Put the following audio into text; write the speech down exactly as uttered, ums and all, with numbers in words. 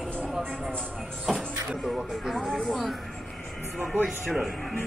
ちょっと分かれてるんだけども、すごい一緒なのよ。